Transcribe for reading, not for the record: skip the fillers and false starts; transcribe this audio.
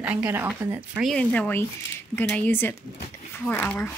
I'm gonna open it for you, and then we're gonna use it for our